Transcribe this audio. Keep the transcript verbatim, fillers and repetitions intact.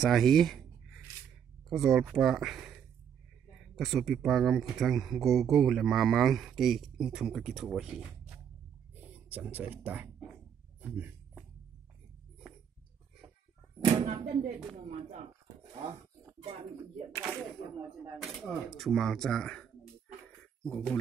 Sa hi ka zol pa ka sopi pa ngam khuthang go go le mamang ke thum ka ki thu hi chan chai ta. Thumang cha go go.